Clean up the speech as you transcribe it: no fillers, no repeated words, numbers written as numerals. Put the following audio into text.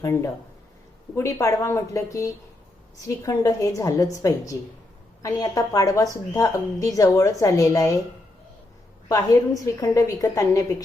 श्रीखंड. गुढीपाडवा म्हटलं की श्रीखंड हे झालंच पाहिजे. आणि आता पाडवासुद्धा अगदी जवळच आलेला आहे. बाहेरून श्रीखंड विकत आणण्यापेक्षा.